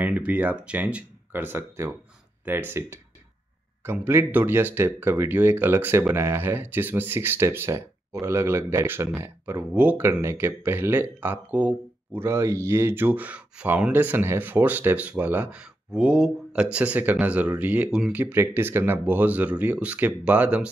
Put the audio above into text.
Hand भी आप change कर सकते हो। That's it. Complete Dodiya step का वीडियो एक अलग से बनाया है जिसमें 6 स्टेप्स है और अलग अलग डायरेक्शन में है। पर वो करने के पहले आपको पूरा ये जो फाउंडेशन है 4 स्टेप्स वाला वो अच्छे से करना ज़रूरी है, उनकी प्रैक्टिस करना बहुत ज़रूरी है। उसके बाद हम